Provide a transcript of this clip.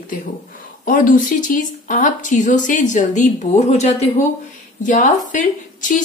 हो। और दूसरी चीज, आप चीजों से जल्दी बोर हो जाते हो या फिर चीज।